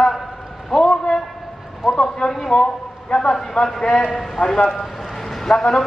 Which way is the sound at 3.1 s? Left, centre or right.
Left.